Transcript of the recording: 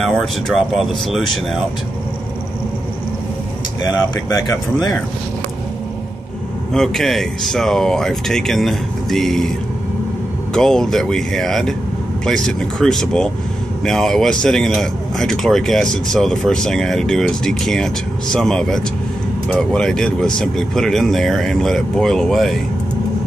Hour to drop all the solution out, and I'll pick back up from there. Okay, so I've taken the gold that we had, placed it in a crucible. Now it was sitting in a hydrochloric acid, so the first thing I had to do is decant some of it. But what I did was simply put it in there and let it boil away.